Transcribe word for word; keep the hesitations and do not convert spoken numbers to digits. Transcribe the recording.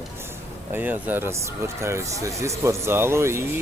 А я зараз вертаюся зі спортзалу і.